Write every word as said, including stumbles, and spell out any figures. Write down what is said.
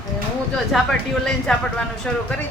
હું જો ઝાપટિયું લઈને ઝાપટવાનું શરૂ કરી.